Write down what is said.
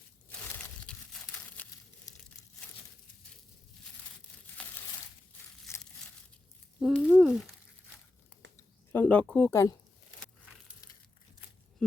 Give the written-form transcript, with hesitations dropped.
สองดอกคู่กัน